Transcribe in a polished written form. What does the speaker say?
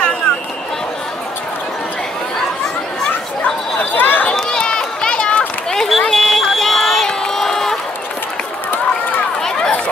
加油！加油！